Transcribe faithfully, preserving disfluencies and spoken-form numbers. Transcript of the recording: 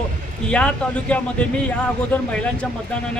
की या तालुक्यामध्ये मी या अगोदर महिलांच्या मतदानाने.